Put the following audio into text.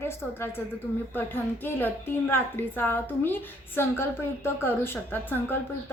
स्तोत्राचं जर तुम्ही पठण केलं 3 रात्रीचा, तुम्ही संकल्पयुक्त करू शकता. संकल्पयुक्त.